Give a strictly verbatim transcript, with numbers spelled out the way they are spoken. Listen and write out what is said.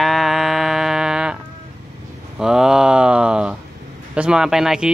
Oh. Terus mau ngapain lagi?